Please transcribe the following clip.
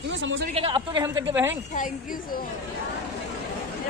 तुम्हें समोसा नहीं खाएगा, अब तो हम करके बहन। Thank you so much.